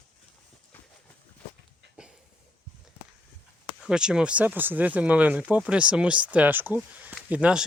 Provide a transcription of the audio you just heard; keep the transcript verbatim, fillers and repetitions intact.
Хочемо все посадити малиною. Попри саму стежку від наших.